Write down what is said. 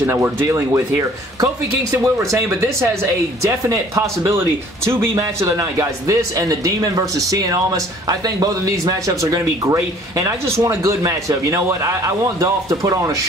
That we're dealing with here. Kofi Kingston will retain, but this has a definite possibility to be match of the night, guys. This and the Demon versus Cien Almas. I think both of these matchups are going to be great, and I just want a good matchup. You know what? I want Dolph to put on a show.